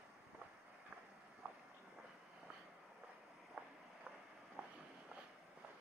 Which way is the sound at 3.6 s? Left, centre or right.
Right.